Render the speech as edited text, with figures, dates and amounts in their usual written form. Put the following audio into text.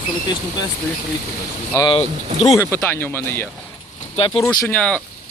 Електричну бесіду, він проїхав далі. Друге питання у мене є. Те порушення.